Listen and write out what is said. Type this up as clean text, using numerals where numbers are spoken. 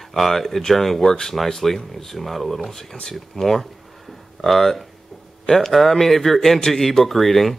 It generally works nicely. Let me zoom out a little so you can see it more. Yeah, I mean, if you're into ebook reading,